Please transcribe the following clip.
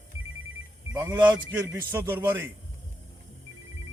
বাংলা আজকের বিশ্ব দরবারে।